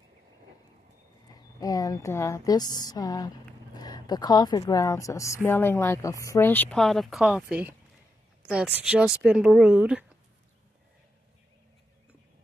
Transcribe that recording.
And the coffee grounds are smelling like a fresh pot of coffee that's just been brewed.